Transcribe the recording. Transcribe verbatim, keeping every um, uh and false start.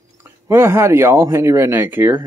Well, howdy y'all, Handy Redneck here.